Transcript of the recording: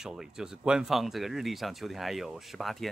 就是官方这个日历上秋天还有18天。